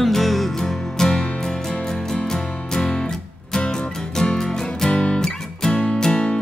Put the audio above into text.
Blue.